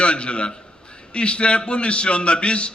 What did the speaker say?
Önceler. İşte bu misyonda biz.